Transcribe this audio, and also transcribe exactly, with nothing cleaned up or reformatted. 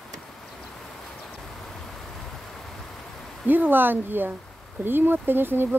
Ирландия. Климат, конечно, не